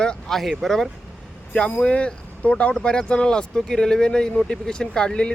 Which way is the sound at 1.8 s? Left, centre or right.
Left.